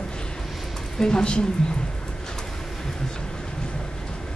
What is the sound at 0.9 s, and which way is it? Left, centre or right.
Speech, left.